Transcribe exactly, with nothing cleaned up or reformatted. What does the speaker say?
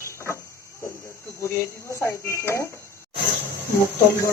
একটু ঘুরিয়ে দিব চারিদিকে।